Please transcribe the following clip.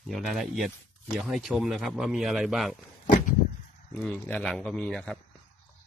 เดี๋ยวรายละเอียดเดี๋ยวให้ชมนะครับ ว่ามีอะไรบ้าง นี่ด้านหลังก็มีนะครับ